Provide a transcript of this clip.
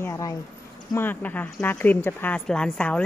อะไร มากนะคะนาครีมจะพาหลานสาว